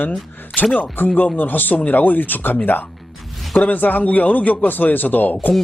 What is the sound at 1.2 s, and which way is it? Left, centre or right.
A man's voice, left.